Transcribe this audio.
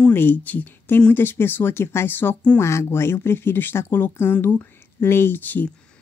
Leite. Tem muitas pessoas que faz só com água, eu prefiro estar colocando leite.